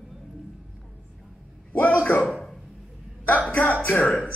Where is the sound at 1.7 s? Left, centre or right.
Left.